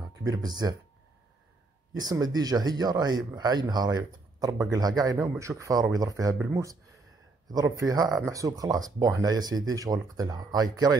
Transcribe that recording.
كبير بزاف. يسمى déjà هي راهي عينها راهي طربق لها كاع عينها، شوف كيف راهو يضرب فيها بالموس، يضرب فيها محسوب خلاص. Bon هنا يا سيدي شغل قتلها، هاي كي راهي.